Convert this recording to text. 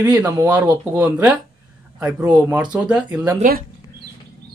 ನಮ್ಮ ವಾರ ಒಪ್ಪಗೋ ಅಂದ್ರೆ ಐಬ್ರೋ ಮಾಡಿಸೋದ, ಇಲ್ಲಂದ್ರೆ.